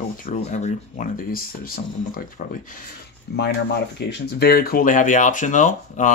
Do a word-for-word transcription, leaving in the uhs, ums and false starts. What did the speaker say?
Go through every one of these. There's some of them look like probably minor modifications. Very cool they have the option though. Um,